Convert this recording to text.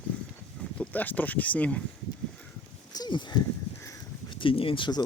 Тут теж трошки снігу. Тінь. В тіні він ще.